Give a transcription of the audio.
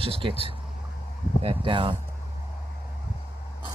Just get that down.